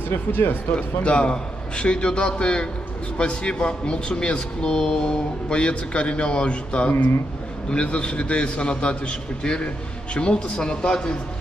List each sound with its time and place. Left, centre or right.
0.1 s speech: left
0.7 s speech: left